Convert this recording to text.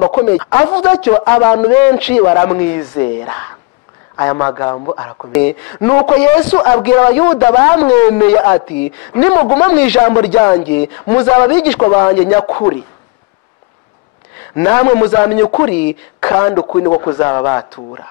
Akomeye avuze atyo, abantu benshi baramwizera. Aya magambo arakomeye. Nuko Yesu abwira Abayuda bamwemeye ati: "Nimuguma mu ijambo ryanjye, muzaba abigishwa banjye nyakuri, namwe muzamenya ukuri, kandi ukuri niko kuzababatura."